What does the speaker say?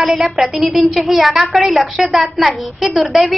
आलेल्या प्रतिनिधींचेही याकडे लक्ष जात नाही. ही दुर्दैवी.